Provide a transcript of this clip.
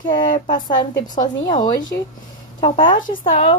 Quer passar um tempo sozinha hoje. Tchau, Paty, tal.